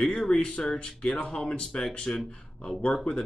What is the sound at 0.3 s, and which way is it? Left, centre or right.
Speech, left.